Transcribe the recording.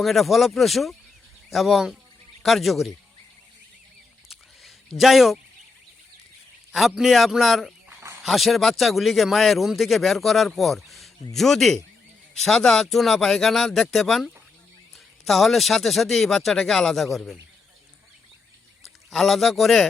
এটা ফলপ্রসূ এবং কার্যকরী। যাই হোক, আপনি আপনার হাঁসের বাচ্চাগুলিকে মায়ের রুম থেকে বের করার পর যদি সাদা চুনা পায়খানা দেখতে পান, তাহলে সাথে সাথে এই বাচ্চাটাকে আলাদা করবেন। আলাদা করে।